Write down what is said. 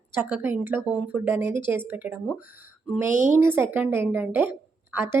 చక్కగా ఇంట్లో home food అనేది చేసి పెట్టడము. మెయిన్ సెకండ్ ఏంటంటే అతను.